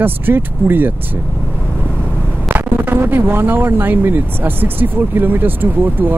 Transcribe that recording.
Straight Puri যাচ্ছে। মোটামুটি 1 hour 9 minutes R 64 kilometers to go to.